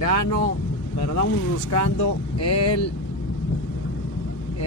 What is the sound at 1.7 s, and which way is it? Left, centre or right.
Speech, left.